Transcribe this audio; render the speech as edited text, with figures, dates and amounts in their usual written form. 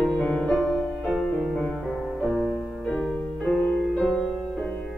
(no speech)